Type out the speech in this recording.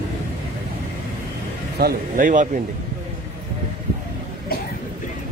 చాలు, లైవ్ ఆపేయండి.